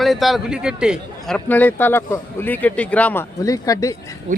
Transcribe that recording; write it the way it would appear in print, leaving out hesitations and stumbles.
ತಾಲೂಕು ಹುಲಿಕಟ್ಟಿ. ಹರಪನಹಳ್ಳಿ ತಾಲೂಕು. ಹುಲಿಕಟ್ಟಿ ಗ್ರಾಮ. ಹುಲಿಕಡ್ಡಿ.